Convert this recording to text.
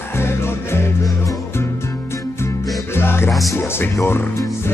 Gracias, Señor.